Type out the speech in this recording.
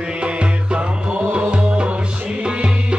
खामोशी।